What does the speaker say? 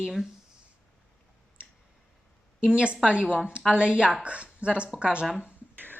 I mnie spaliło, ale jak? Zaraz pokażę.